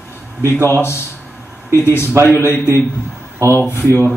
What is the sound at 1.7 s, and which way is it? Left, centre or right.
Speech, left.